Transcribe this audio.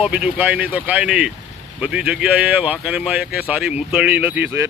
બીજું કાંઈ નહીં તો કાંઈ નહીં, બધી જગ્યાએ વાંકાનેરમાં એક સારી મૂતરણી નથી.